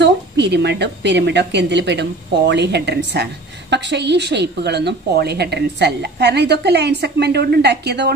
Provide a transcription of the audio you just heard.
പിരമിഡൊക്കെ എന്തിൽ പെടും? പോളിഹെഡ്രൻസ് ആണ്. പക്ഷെ ഈ ഷേപ്പുകളൊന്നും പോളിഹെഡ്രൻസ് അല്ല. കാരണം ഇതൊക്കെ ലൈൻ സെഗ്മെന്റ് കൊണ്ട് ഉണ്ടാക്കിയത്.